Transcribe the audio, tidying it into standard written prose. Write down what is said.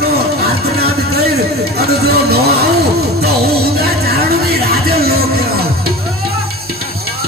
આર્તનાદ કરી અને જો ન આવું તો હું ઉદા ચારણની રાજલ નો કહેવાય.